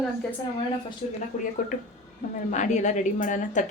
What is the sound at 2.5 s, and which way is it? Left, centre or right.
A woman's voice, left.